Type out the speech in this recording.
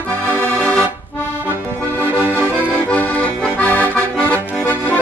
(no speech)